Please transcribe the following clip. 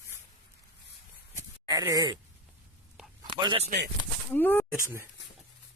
Ery! Bądź grzeczny! Grzeczny.